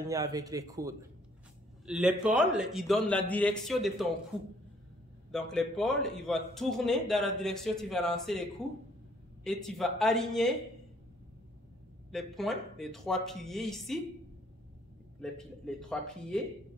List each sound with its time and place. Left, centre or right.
0.1 s a man's voice: centre
5.3 s a man's voice: centre
12.1 s a man's voice: centre
15.1 s a man's voice: centre